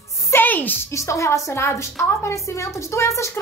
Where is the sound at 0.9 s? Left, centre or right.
Left.